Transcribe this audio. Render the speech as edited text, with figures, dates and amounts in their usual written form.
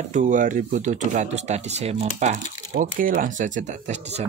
2700 tadi saya mompa. Oke, langsung saja tak tes di sana.